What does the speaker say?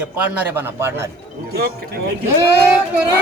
पाडणारे बना, पाडणारे.